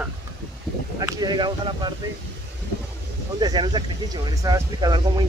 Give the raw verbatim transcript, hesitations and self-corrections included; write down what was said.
Aquí ya llegamos a la parte donde hacían el sacrificio. Él estaba explicando algo muy